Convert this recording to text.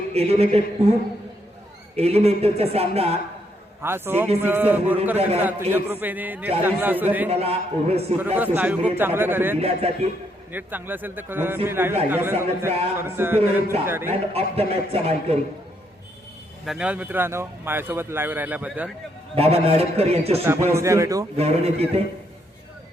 Elementor 2 एलिमेंटरचा सामना. हा सोहम बोरकर मित्रा, तुझ्या कृपेने नेट चांगला असू दे. खरोखरच लाईव्ह खूप चांगलं करेल. नेट चांगलं असेल तर खरं मी लाईव्ह या चांगलं सामन्याचा सुपर करेन तुमच्यासाठी. Man of the मॅचचा मानकरी. धन्यवाद मित्रांनो, माझ्यासोबत लाईव्ह राहिल्याबद्दल. बाबा नाडकर यांच्या शुभ आपण उद्या भेटू. गौरवण्यात येते.